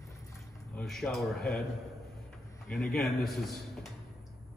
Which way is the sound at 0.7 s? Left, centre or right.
Centre.